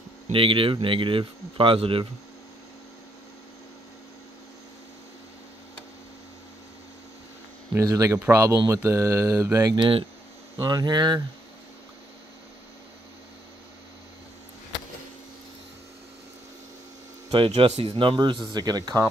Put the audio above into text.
Negative, negative, positive. I mean, is there like a problem with the magnet on here? If I adjust these numbers, is it going to